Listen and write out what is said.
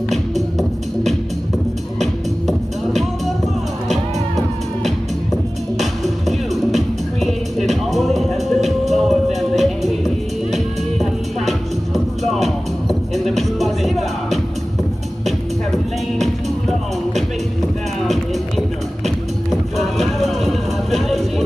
Нормал, нормал. You, created only a little lower than the angels, have crouched too long in the bruising dark, have lain too long face down in ignorance. Your Одна рутина, одна рутина.